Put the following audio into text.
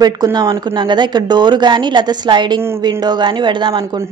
పెట్టుకుందాం అనుకున్నాం కదా, ఇక్కడ డోర్ కానీ లేకపోతే స్లైడింగ్ విండో కానీ పెడదాం అనుకుంటున్నాం.